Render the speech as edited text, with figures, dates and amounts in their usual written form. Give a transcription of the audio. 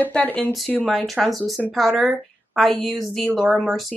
Dip that into my translucent powder. I use the Laura Mercier.